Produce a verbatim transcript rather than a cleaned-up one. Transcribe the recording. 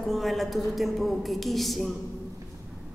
Con ela todo o tempo que quixen.